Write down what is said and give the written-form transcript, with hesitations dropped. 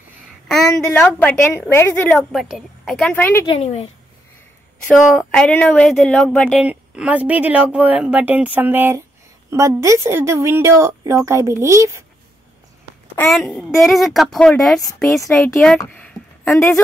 And the lock button, where is the lock button? I can't find it anywhere. So I don't know where's the lock button. Must be the lock button somewhere. But this is the window lock, I believe. And there is a cup holder space right here. And there's